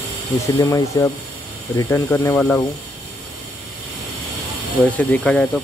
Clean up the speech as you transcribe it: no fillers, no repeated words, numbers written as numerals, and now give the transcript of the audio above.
इसलिए मैं इसे अब रिटर्न करने वाला हूँ। वैसे देखा जाए तो।